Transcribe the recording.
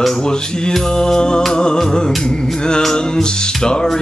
I was young and starry.